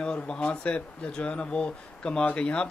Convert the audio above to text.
और वहाँ से जो है ना वो कमा के यहाँ।